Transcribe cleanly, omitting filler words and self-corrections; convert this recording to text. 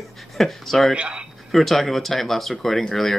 Sorry, we were talking about time-lapse recording earlier.